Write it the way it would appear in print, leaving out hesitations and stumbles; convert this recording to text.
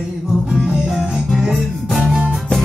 Slaveriet igen.